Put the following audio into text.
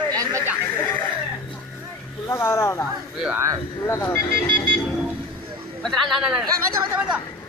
ஃபுல்லாக கவர் ஆகடா. ஃபுல்லாக கவர். மச்சான். மச்சான்.